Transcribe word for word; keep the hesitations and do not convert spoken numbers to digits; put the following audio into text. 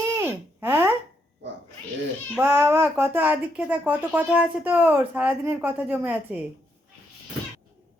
হ্যাঁ বাবা, কত আদিক্ষেতা, কত কথা আছে তোর, সারাদিনের কথা জমে আছে।